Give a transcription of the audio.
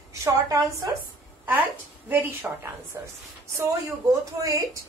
Short answers and very short answers. So you go through it.